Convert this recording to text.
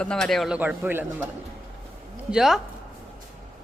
വരെ ഉള്ളു, കുഴപ്പമില്ലെന്നും പറഞ്ഞു. ജോ.